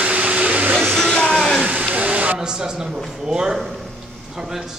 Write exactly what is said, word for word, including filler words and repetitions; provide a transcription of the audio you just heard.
It's alive! Thomas test number four. Department.